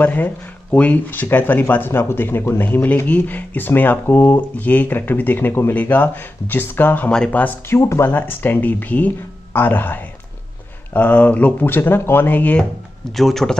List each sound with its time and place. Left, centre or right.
0.0 s speech: left
7.1 s speech: centre
7.4 s speech: left
13.1 s a man's voice: centre